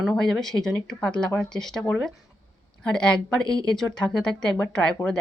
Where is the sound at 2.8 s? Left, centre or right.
Centre.